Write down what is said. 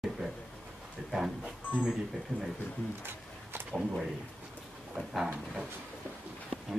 เกิดเหตุการณ์ที่ไม่ดีเกิดขึ้นในพื้นที่ ของหน่วย ต่างๆนะครับ